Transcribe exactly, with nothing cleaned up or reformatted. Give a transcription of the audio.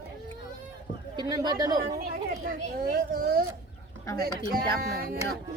กินมันเบิดเด้อลูก เอาให้กระทินจับหนึ่งเนาะ